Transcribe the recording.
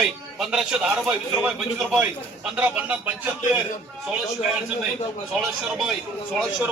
1510 रुपये, 20 रुपये, 25 रुपये, 15, 50, 75, 1600, काही अडचण नाही. 1600 रुपये, 1600.